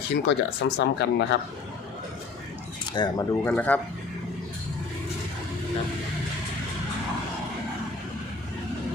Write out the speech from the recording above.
ชิ้นก็จะซ้ำๆกันนะครับ มาดูกันนะครับ ครับ